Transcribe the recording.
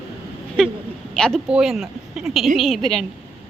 അത് പോയെന്ന്. ഇനി ഇത് രണ്ട്.